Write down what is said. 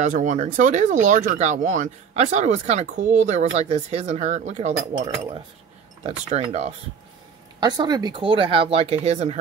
Guys are wondering. So it is a larger Gaiwan. I thought it was kind of cool. There was like this his and her. Look at all that water I left. That's drained off. I thought it'd be cool to have like a his and her.